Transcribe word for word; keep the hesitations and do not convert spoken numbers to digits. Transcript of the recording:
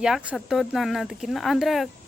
ಯಾಕೆ ಸತ್ತೋದ್ನ ಅನ್ನೋದಕ್ಕಿಂತ ಅಂದರೆ.